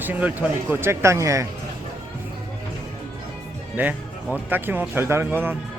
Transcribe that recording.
싱글톤 있고 잭 다니엘. 네, 뭐 딱히 뭐 별다른 거는.